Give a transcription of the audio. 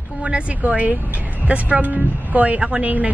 Kumuna si Koy. Tapos from Koy, ako na yung